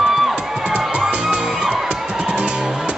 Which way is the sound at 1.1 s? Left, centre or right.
Right.